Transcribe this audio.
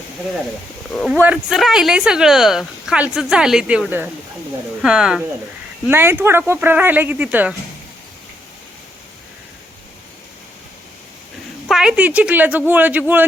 सगळं झालं का? वरच राहिलंय सगळं, खालचंच झालंय तेवढं. खाली झालं होय. हा. सगळं झालं का? नाही, थोडा कोपरा राहिलाय की तिथं. काय ती चिखलाचं गोळाची गोळ.